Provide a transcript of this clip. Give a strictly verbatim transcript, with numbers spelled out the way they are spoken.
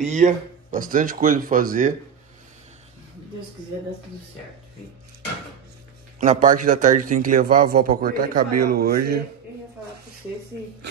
Bastante coisa pra fazer. Se Deus quiser, dá tudo certo, filho. Na parte da tarde tem que levar a avó pra cortar cabelo hoje. Você, eu ia falar pra você se...